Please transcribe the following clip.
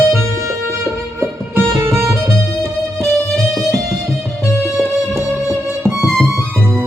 (no speech)